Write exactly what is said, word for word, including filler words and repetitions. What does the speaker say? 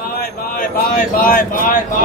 Bye bye bye bye bye.